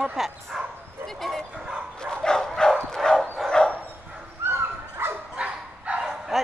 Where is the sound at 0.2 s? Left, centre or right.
Centre.